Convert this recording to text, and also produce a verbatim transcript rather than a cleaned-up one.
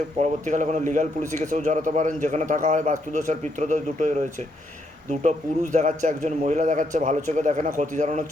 পরবর্তীকালে কোনো লিগ্যাল পুলিশি কেসেও জড়াতে পারেন। যেখানে থাকা হয় বাস্তুদোষ আর পিতৃদোষ দুটোই রয়েছে। দুটো পুরুষ দেখাচ্ছে, একজন মহিলা দেখাচ্ছে, ভালো চোখে দেখে না, ক্ষতি জানানোর।